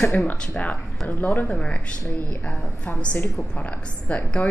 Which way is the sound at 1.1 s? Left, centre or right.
Left.